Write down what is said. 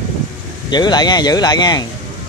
Giữ lại nha, giữ lại nha.